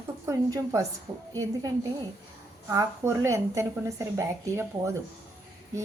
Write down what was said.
కొంచెం పసుపు, ఎందుకంటే ఆకుకూరలు ఎంత అనుకున్నా సరే బ్యాక్టీరియా పోదు. ఈ